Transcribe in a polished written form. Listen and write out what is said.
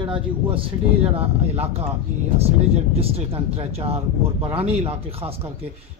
جیڑا جی، او اساڑے جیڑا علاقہ، یہ اساڑے جیڑے ڈسٹرکٹ ہیں ترے چار اور بارانی علاقے خاص کر کے۔